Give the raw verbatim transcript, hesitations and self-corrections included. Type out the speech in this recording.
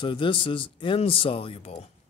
So this is insoluble.